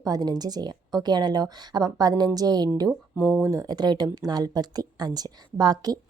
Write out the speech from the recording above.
15 ചെയ്യാം. ഓക്കെ ആണല്ലോ. അപ്പം 15 × 3 എത്ര കിട്ടും? 45. ബാക്കി